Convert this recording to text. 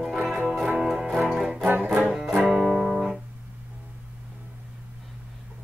(no speech)